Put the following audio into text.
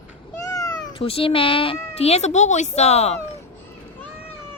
조심해. 뒤에서 보고 있어.